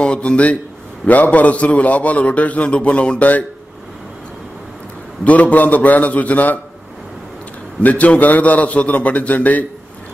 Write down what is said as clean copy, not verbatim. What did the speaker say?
అవుతుంది. వ్యాపారస్తులకు లాభాలు రొటేషనల్ రూపంలో ఉంటాయి. దూర ప్రాంత ప్రయాణ సూచన. నిత్యం కనకధార స్తోత్రం పఠించండి.